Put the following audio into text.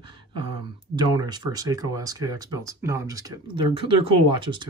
donors for Seiko SKX builds. No, I'm just kidding. They're cool watches too.